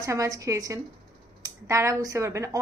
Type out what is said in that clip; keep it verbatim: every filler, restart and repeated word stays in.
মাছ খেয়েছেন তারা বুঝতে পারবেন।